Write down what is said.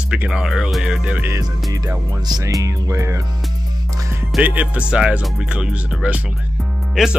Speaking on earlier, there is indeed that one scene where they emphasize on Riko using the restroom. It's a